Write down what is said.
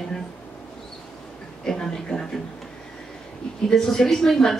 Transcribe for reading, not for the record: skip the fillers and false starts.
En América Latina. Y del socialismo y